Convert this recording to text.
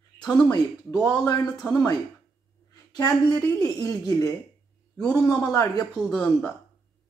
Tanımayıp, doğalarını tanımayıp kendileriyle ilgili yorumlamalar yapıldığında.